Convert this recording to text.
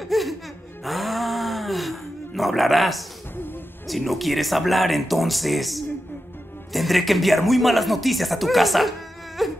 Ah, no hablarás. Si no quieres hablar, entonces tendré que enviar muy malas noticias a tu casa.